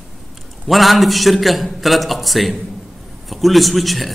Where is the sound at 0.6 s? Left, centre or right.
Centre.